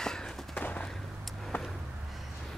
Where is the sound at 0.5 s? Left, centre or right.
Left.